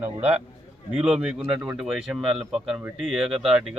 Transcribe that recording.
కూడా మీలో మీకున్నటువంటి వైషమ్యాలను పక్కన పెట్టి ఏకతాటిగా.